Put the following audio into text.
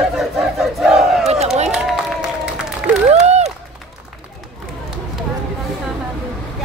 Wollt ihr euch? Uhul!